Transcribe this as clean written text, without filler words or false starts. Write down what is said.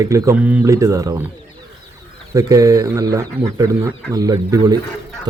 ബാക്കിൽ കംപ്ലീറ്റ് താറാവാണ്. ഇതൊക്കെ നല്ല മുട്ടയിടുന്ന നല്ല അടിപൊളി.